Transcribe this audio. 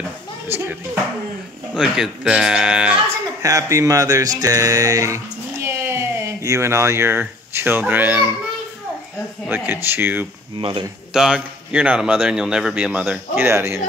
Just kidding. Look at that. Happy Mother's Day. Yay. You and all your children. Okay. Look at you, mother. Dog, you're not a mother and you'll never be a mother. Get out of here.